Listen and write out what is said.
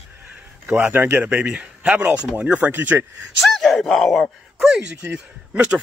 Go out there and get it, baby. Have an awesome one. Your friend Keith Shade. CK Power. Crazy Keith. Mr.